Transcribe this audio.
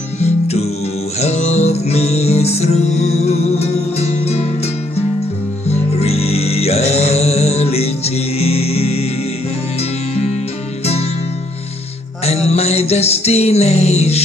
To help me through reality and my destination.